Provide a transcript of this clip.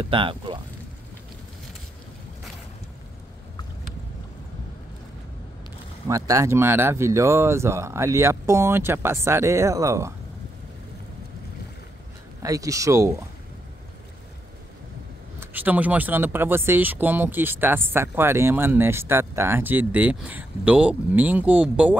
Espetáculo, ó. Uma tarde maravilhosa, ó. Ali a ponte, a passarela, ó. Aí que show, ó. Estamos mostrando para vocês como que está Saquarema nesta tarde de domingo. Boa.